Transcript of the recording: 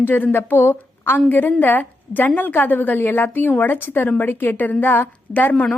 சென்றிருந்தப்போ அங்கிருந்த ஜன்னல் கதவுகள் எல்லாத்தையும் உடைச்சு தரும்படி கேட்டிருந்தா தர்மனும்.